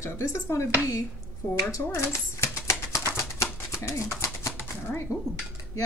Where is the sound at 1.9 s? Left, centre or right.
Left.